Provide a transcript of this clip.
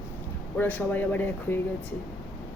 ওরা সবাই আবার এক হয়ে গেছে।